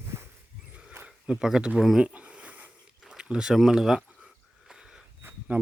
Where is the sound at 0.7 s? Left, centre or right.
Centre.